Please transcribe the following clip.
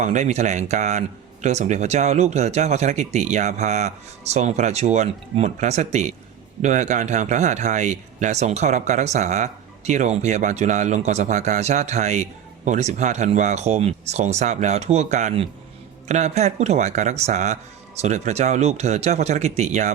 วังได้มีแถลงการณ์เรื่องสมเด็จพระเจ้าลูกเธอเจ้าพัชรกิติยาภา ทรงประชวรหมดพระสติ โดยอาการทางพระหทัยและทรงเข้ารับการรักษาที่โรงพยาบาลจุฬาลงกรณ์สภากาชาดไทยเมื่อวันที่ 15 ธันวาคมคงทราบแล้วทั่วกัน คณะแพทย์ผู้ถวายการรักษา สมเด็จพระเจ้าลูกเธอเจ้าพัชรกิติยา